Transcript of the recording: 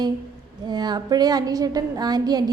അപ്പോഴേ അനീഷേട്ടൻ ആൻറ്റി.